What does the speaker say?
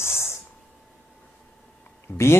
Bien.